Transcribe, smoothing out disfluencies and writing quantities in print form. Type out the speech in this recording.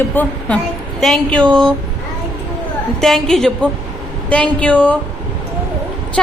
చెప్పు. Thank you, thank you చెప్పు. Thank you.